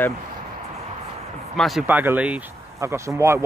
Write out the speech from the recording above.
Massive bag of leaves. I've got some white